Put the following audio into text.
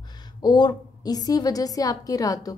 और इसी वजह से आपकी रातों।